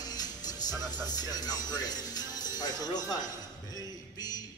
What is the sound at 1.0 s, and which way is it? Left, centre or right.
Speech, left.